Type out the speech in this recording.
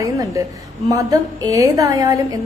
പറയുന്നുണ്ട്, മതം ഏതായാലും.